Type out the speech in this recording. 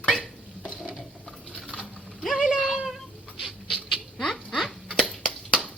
Hello. Ha? Ha?